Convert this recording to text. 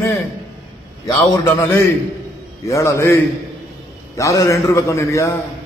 ಯಾವ ಊರು ಡಾನಲ್ಲಿ ಹೇಳಲೇ? ಯಾರ್ಯಾರು ಹೆಂಡ್ರು ಬೇಕು ನಿನಗೆ?